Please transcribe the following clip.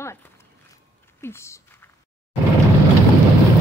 Peace.